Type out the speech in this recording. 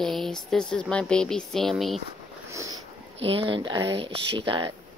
Days. This is my baby Sammy, and she got